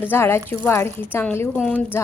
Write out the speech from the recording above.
झाडाची वाढ ही चांगली होऊन.